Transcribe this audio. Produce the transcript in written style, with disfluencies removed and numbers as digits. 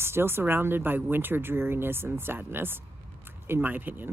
Still surrounded by winter dreariness and sadness, in my opinion.